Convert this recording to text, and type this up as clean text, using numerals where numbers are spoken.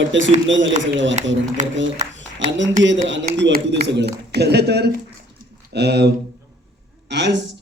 वाटतं सुन्न झालं सगळं वातावरण, तर आनंदी आहे तर आनंदी वाटू दे सगळं. खरं तर आज.